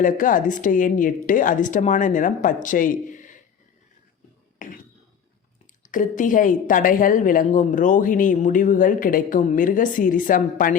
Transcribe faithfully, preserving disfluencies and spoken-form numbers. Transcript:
அதிர்ஷ்ட எண் எட்டு, அதிர்ஷ்டமான நிறம் பச்சை. கிருத்திகை தடைகள் விலகும். ரோகிணி முடிவுகள் கிடைக்கும். மிருகசீரிசம் பணி.